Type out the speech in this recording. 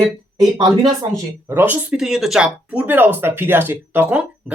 এই পালভিনাস অংশে রসস্ফীতিজনিত চাপ পূর্বের অবস্থায় ফিরে আসে, তখন।